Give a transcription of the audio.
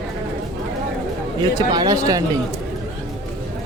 এই হচ্ছে পায়রা স্ট্যান্ডিং।